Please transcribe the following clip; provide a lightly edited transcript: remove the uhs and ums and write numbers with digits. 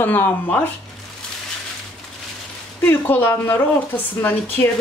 Ispanağım var. Büyük olanları ortasından ikiye